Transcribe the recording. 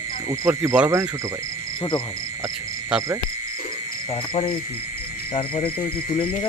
উৎপল কি বড় ভাই না ছোটো ভাই? ছোটো ভাই। আচ্ছা, তারপরে? তারপরে কি, তারপরে তো হচ্ছে তুলে নিয়ে গেল।